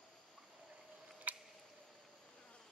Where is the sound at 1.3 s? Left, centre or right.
Right.